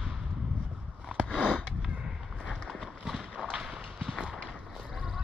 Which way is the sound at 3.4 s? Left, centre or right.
Right.